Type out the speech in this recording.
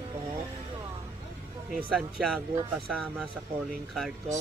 Po ni Santiago kasama sa calling card ko.